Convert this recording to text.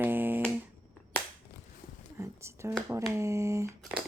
아치 돌고래.